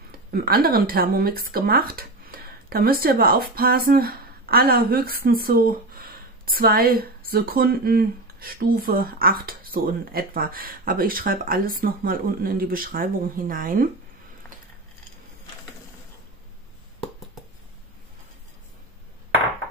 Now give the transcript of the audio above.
im anderen Thermomix gemacht. Da müsst ihr aber aufpassen, allerhöchstens so 2 Sekunden, Stufe 8 so in etwa. Aber ich schreibe alles nochmal unten in die Beschreibung hinein.